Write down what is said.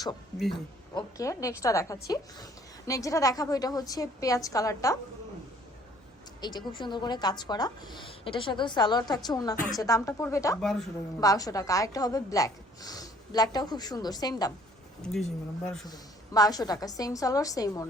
জি জি। ওকে, নেক্সটটা দেখাচ্ছি। নেক্সট যেটা দেখাবো এটা হচ্ছে পেঁয়াজ কালারটা। এই যে খুব সুন্দর করে কাজ করা, এটার সাথেও সালোয়ার থাকছে, ওড়না থাকছে। দামটা পড়বে এটা 1200 টাকা। 1200 টাকা। আরেকটা হবে ব্ল্যাক, ব্ল্যাকটাও খুব সুন্দর, সেম দাম। জি জি ম্যাডাম, 1200 টাকা। 1200 টাকা, সেম সালোয়ার সেম ওড়না।